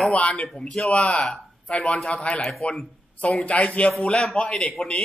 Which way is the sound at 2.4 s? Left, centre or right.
Centre.